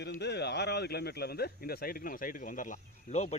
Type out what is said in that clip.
இருந்து 6வது கிலோமீட்டரில் வந்து இந்த சைடுக்கு நம்ம சைட்டுக்கு வந்துடலாம். லோ.